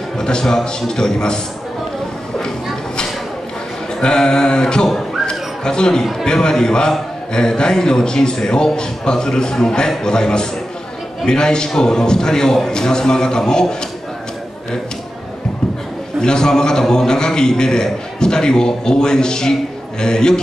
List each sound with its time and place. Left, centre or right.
0.2 s a man's voice: centre
4.0 s a man's voice: centre
5.2 s a sound: centre
6.2 s a man's voice: centre
16.2 s a man's voice: centre